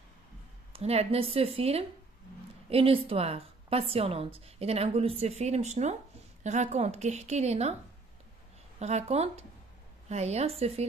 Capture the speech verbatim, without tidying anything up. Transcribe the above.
هنا عندنا ce film une histoire passionnante. إذا غنقولوا ce film شنو؟ Raconte، كيحكي لينا، raconte هيا ce film.